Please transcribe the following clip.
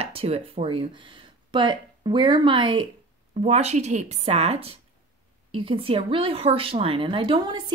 To it for you. But where my washi tape sat, you can see a really harsh line, and I don't want to see